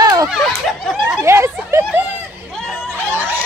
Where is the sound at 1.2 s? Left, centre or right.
Right.